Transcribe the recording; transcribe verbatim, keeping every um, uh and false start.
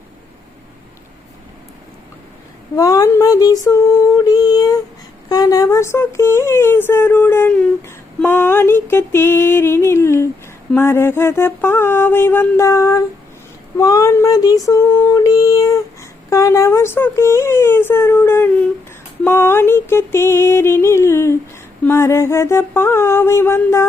வான்மதி சூடிய கணவர் சொக்கேசருடன் மாணிக்க தேரினில் மரகத பாவை வந்தாள். வான்மதி சூடிய கணவர் சொக்கேசருடன் மாணிக்க தேரினில் மரகத பாவை வந்தாள்.